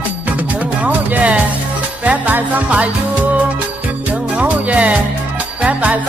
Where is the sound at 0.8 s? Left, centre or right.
Right.